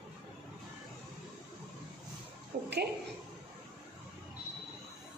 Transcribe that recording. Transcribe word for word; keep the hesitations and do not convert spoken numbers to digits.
Okay.